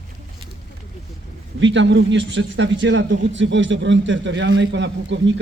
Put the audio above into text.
Witam również przedstawiciela dowódcy Wojsk Obrony Terytorialnej, pana pułkownika.